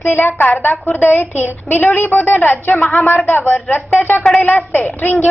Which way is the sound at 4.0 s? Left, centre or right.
Left.